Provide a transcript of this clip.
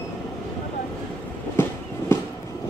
(no speech)